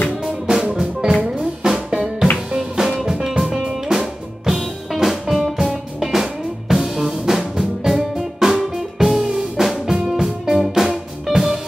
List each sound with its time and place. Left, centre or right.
0.5 s music: centre